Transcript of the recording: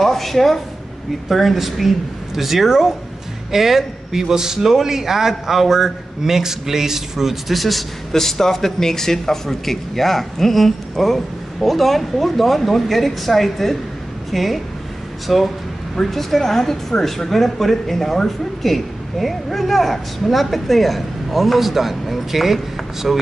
Off, chef. We turn the speed to 0 and we will slowly add our mixed glazed fruits. This is the stuff that makes it a fruitcake. Yeah. Oh, hold on, hold on. Don't get excited. Okay. So we're just gonna add it first. We're gonna put it in our fruitcake. Okay, relax. Malapit na yan. Almost done. Okay. So